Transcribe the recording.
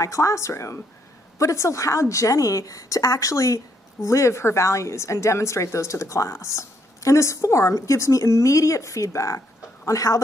My classroom, but it's allowed Jenny to actually live her values and demonstrate those to the class. And this form gives me immediate feedback on how the